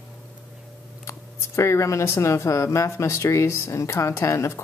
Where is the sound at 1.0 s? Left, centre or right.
Left.